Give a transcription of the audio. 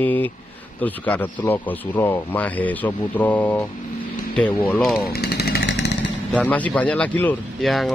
Terus juga ada Tlogo Suro, Maheso Putro Dewolo, dan masih banyak lagi lur yang